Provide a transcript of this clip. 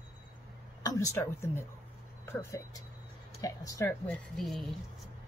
I'm going to start with the middle. Perfect. Okay, I'll start with the